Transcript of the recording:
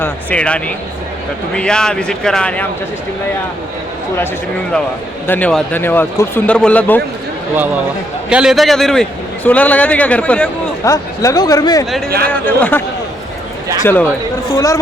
सेडानी. तर तुम्ही या, व्हिजिट करा आणि आमच्या सिस्टीमला या, सोलार सिस्टीम घेऊन जावा. धन्यवाद, धन्यवाद. खूप सुंदर बोललात भाऊ. वा वा वा. क्या लेता क्या धीर भाई? सोलर लगाते क्या घर पर? हाँ, लगाओ घर में. चलो भाई, सोलर.